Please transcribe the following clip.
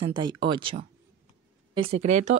68. El secreto